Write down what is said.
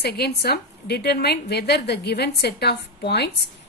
Second sum, determine whether the given set of points.